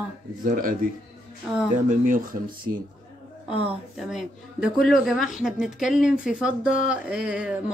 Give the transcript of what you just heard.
الزرقاء دي تعمل 150. تمام. ده كله يا جماعة إحنا بنتكلم في فضة.